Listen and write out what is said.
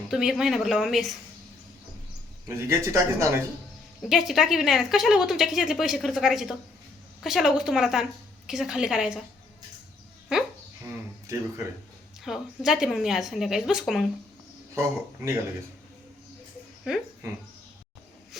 तुम्ही एक महिनाभर लावा मेस. म्हणजे गॅसची टाकीच ना आणायची. गॅसची टाकी बी नाही आणत. कशाला उगाच तुमच्या खिशातले पैसे खर्च करायचे? तर कशाला उगाच तुम्हाला ताण खिसा खाली करायचा? हं? ते बी खरं आहे. हो, जाते मग मी आज संध्याकाळीच. बसू का मग? हो, निघा लगेच. हं? हम्म.